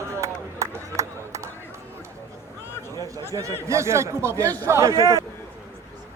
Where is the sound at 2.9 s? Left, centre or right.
Right.